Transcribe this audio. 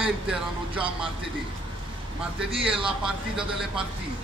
Erano già martedì. Martedì è la partita delle partite.